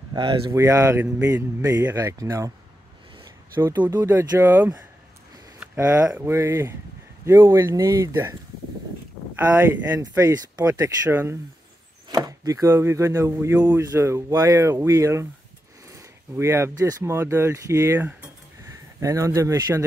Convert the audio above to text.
As we are in mid-May right now. So to do the job, you will need eye and face protection because we're going to use a wire wheel. We have this model here, and on the machine.